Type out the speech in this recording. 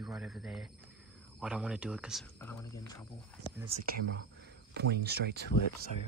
Right over there. I don't want to do it because I don't want to get in trouble. And there's the camera pointing straight to it, so.